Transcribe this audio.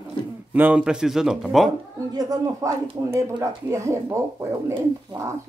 Não, não precisa não, tá bom? Um dia que eu não faço de comer por aqui, reboco, eu mesmo faço.